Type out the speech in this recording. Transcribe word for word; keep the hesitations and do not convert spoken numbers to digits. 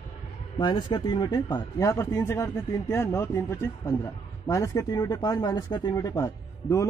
Minus का तीन बटे पाँच। यहाँ पर तीन से काटते हैं, तीन तिया नौ, तीन पच्चीस पंद्रह, माइनस का तीन बटे पाँच, माइनस का तीन बटे पाँच, दोनों।